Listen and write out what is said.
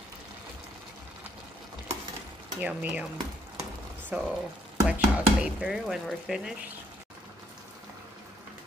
Yum yum. So watch out later when we're finished.